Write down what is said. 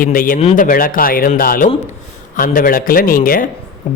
இந்த எந்த விளக்காக இருந்தாலும் அந்த விளக்கில் நீங்கள்